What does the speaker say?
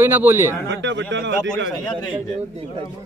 કોઈ ના બોલીએ.